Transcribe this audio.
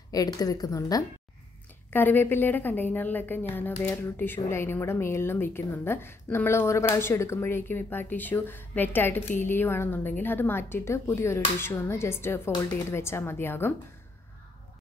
എടുത്ത് വെക്കുന്നുണ്ട്. കറിവേപ്പിലയുടെ കണ്ടെയ്നറിലൊക്കെ ഞാൻ വേറൊരു ടിഷ്യൂ ലൈനും കൂടെ മേളിലും വെക്കുന്നുണ്ട്. നമ്മൾ ഓരോ പ്രാവശ്യം എടുക്കുമ്പോഴേക്കും ഇപ്പോൾ ആ ടിഷ്യൂ വെറ്റായിട്ട് ഫീൽ ചെയ്യുവാണെന്നുണ്ടെങ്കിൽ അത് മാറ്റിയിട്ട് പുതിയൊരു ടിഷ്യൂ ഒന്ന് ജസ്റ്റ് ഫോൾഡ് ചെയ്ത് വെച്ചാൽ മതിയാകും.